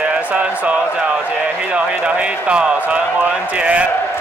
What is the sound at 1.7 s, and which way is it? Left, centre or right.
Speech, centre.